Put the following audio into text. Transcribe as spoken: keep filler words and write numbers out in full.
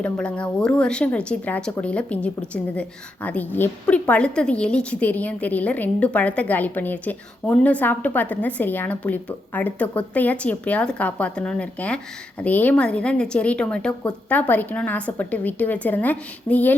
போலங்க. ஒரு வருஷம் கழித்து திராட்சை கொடியில் பிஞ்சு பிடிச்சிருந்தது. அது எப்படி பழுத்தது எலிக்கு தெரியும் தெரியல. ரெண்டு பழத்தை காலி பண்ணிருச்சு. ஒன்று சாப்பிட்டு பார்த்துருந்தா சரியான புளிப்பு. அடுத்த கொத்தையாச்சும் எப்படியாவது காப்பாற்றணும்னு இருக்கேன். அதே மாதிரி தான் இந்த செரி டொமேட்டோ கொத்தாக பறிக்கணும்னு ஆசைப்பட்டு விட்டு வச்சுருந்தேன். இந்த எலி.